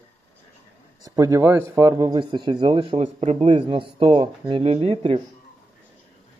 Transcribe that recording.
Сподіваюсь, фарби вистачить. Залишилось приблизно 100 мл.